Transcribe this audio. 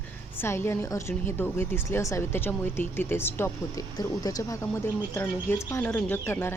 सायली आणि अर्जुन हे दोघे दिसले असावे, त्याच्यामुळे ती तिथे स्टॉप होते. तर उद्याच्या भागामध्ये मित्रांनो, हेच पाहणं रंजक ठरणार आहे.